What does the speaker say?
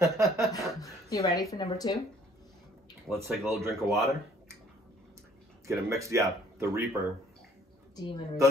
You ready for number 2? Let's take a little drink of water. Get it mixed. Yeah, the Reaper. Demon Reaper.